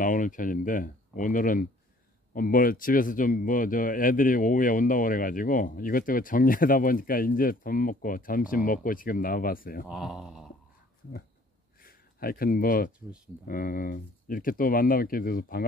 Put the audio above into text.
나오는 편인데 오늘은 뭐 집에서 좀 뭐 저 애들이 오후에 온다고 그래가지고 이것저것 정리하다 보니까 이제 밥 먹고 점심 먹고 지금 나와봤어요. 하여튼 뭐 좋습니다. 이렇게 또 만나뵙게 돼서 반갑.